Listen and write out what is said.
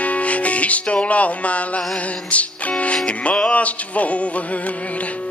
He stole all my lines. He must have overheard.